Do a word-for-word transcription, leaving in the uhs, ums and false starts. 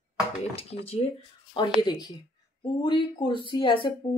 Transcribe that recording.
Wait कीजिए। और ये देखिए पूरी कुर्सी ऐसे पूरी।